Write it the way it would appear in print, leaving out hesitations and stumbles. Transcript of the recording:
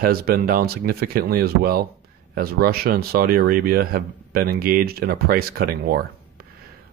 Has been down significantly as well, as Russia and Saudi Arabia have been engaged in a price-cutting war.